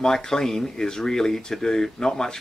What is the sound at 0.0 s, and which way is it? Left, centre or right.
Speech, centre.